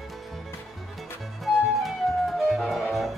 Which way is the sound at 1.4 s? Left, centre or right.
Centre.